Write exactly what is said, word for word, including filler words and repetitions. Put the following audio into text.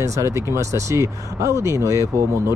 されてきましたし、アウディのエーフォーも乗